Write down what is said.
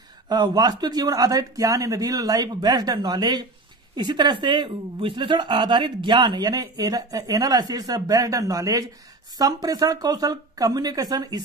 वास्तविक जीवन आधारित ज्ञान यानी real life based knowledge, इसी तरह से विश्लेषण आधारित ज्ञान यानी analysis based knowledge, संप्रेषण कौशल कम्युनिकेशन।